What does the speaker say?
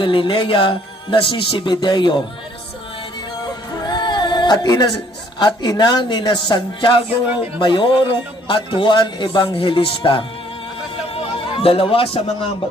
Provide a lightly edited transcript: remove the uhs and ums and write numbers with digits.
Galilea na si Zebedeo at ina ni na Santiago Mayor at Juan Evangelista. Dalawa sa mga